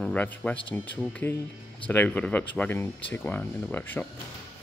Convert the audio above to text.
Revs West in Torquay. Today we've got a Volkswagen Tiguan in the workshop.